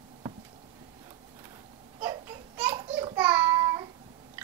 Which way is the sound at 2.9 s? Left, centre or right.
Centre.